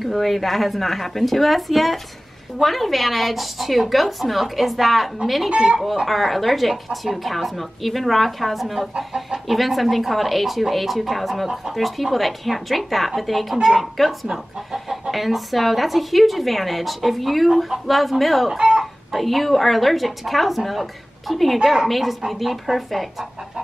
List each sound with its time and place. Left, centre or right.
0.0 s speech: centre
8.9 s speech: right
9.5 s speech: centre